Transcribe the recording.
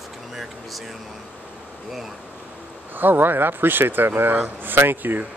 African American Museum on Warren. All right, I appreciate that, man. Thank you.